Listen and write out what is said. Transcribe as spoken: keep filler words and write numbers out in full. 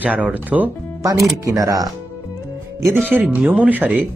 যার অর্থ পানির কিনারা। এদেশের নিয়ম অনুসারে।